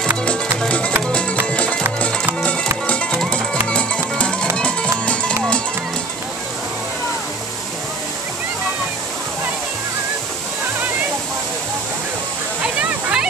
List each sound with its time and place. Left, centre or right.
0.2 s music: centre
2.9 s music: centre
12.6 s waterfall: centre